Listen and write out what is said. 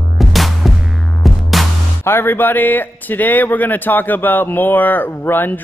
Hi everybody, today we're going to talk about more run